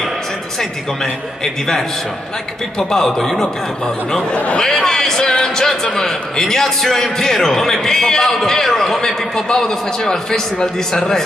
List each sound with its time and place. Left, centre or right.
1.4 s a man's voice: centre
2.9 s a man's voice: centre
3.8 s a man's voice: centre